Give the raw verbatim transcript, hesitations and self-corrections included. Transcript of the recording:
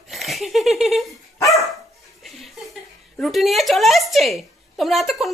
রুটি নিয়ে চলে এসছে। তোমরা এতক্ষণ।